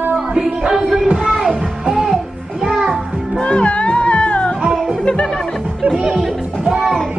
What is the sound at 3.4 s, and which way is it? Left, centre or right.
Music, left.